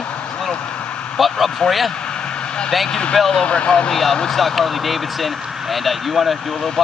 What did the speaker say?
It's a little butt rub for you. Thank you to Bill over at Woodstock Harley Davidson. And you want to do a little butt